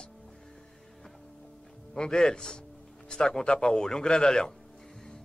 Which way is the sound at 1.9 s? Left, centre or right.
Centre.